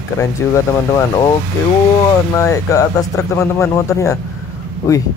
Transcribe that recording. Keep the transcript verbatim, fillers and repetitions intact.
Keren juga teman-teman. Oke, wah, naik ke atas truk teman-teman motornya. Wih.